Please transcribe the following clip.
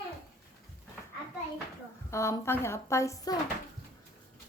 아빠 있어. 아, 안방에 아빠 있어?